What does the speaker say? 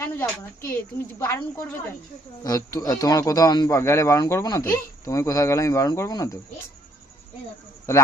কেন যাবো না? কে তুমি বারণ করবে কেন? তোমার কোথাও আমি গেলে বারণ করবো না তো? তুমি কোথাও গেলে আমি বারণ করবো না তো? তাহলে।